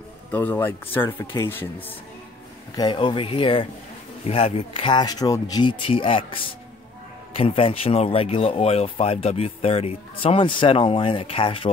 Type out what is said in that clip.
Those are like certifications. Okay, over here you have your Castrol GTX conventional regular oil 5W30. Someone said online that Castrol